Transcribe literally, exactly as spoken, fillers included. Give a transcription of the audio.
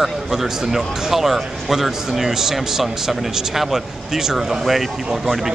whether it's the Nook Color, whether it's the new Samsung seven inch tablet, these are the way people are going to be.